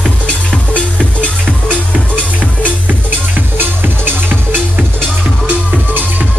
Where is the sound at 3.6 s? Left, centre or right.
Right.